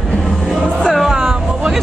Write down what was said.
So we'll get